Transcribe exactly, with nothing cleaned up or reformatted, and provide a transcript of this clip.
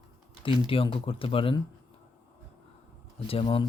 তিনটি অঙ্ক করতে পারেন, যেমন।